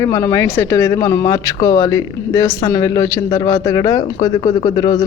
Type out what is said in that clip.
మన mind set అనేది మనం మార్చుకోవాలి. దేవస్థానం వెళ్ళి వచ్చిన తర్వాత కూడా కొద్ది కొద్ది కొద్ది రోజులు.